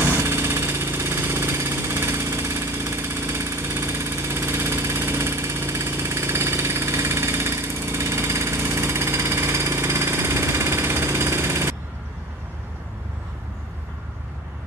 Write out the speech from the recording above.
(no speech)